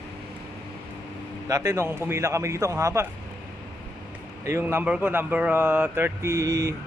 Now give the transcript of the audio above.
Dati nung pumila kami dito, ang haba. Eh, yung number ko, number 30.